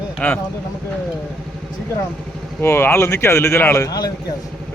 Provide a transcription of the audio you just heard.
வந்து நமக்கு சீக்கிரம். ஓ, ஆள் நிற்காது இல்லை, சில ஆள். ஆளை நிற்காது.